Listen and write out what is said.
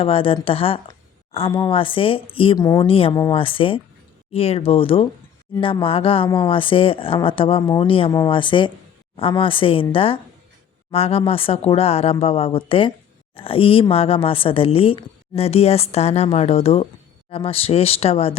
ವಾದಂತಹ ಅಮಾವಾಸ್ಯೆ ಈ ಮೌನಿ ಅಮಾವಾಸ್ಯೆ ಹೇಳ್ಬೋದು. ಇನ್ನು ಮಾಘ ಅಮಾವಾಸ್ಯೆ ಅಥವಾ ಮೌನಿ ಅಮಾವಾಸ್ಯೆಯಿಂದ ಮಾಘ ಮಾಸ ಕೂಡ ಆರಂಭವಾಗುತ್ತೆ. ಈ ಮಾಘ ಮಾಸದಲ್ಲಿ ನದಿಯ ಸ್ನಾನ ಮಾಡೋದು ಪರಮ ಶ್ರೇಷ್ಠವಾದ.